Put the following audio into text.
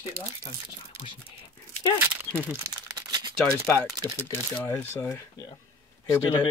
It last time because I wasn't here. Yeah. Joe's back, good for good guys, so Yeah. He'll be Still a bit.